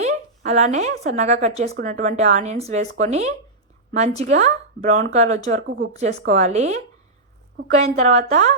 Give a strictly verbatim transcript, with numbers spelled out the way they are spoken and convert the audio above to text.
అలానే సన్నగా కట్ చేసుకున్నటువంటి ఆనియన్స్ వేసుకొని మంచిగా బ్రౌన్ కలర్ వచ్చే వరకు కుక్ చేసుకోవాలి. కుక్ అయిన తర్వాత.